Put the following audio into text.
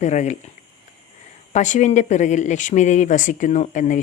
പിറകിൽ ലക്ഷ്മീദേവി വസിക്കുന്നു എന്ന്.